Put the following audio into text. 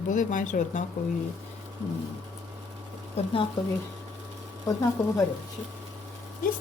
Були майже однаково гарячі. І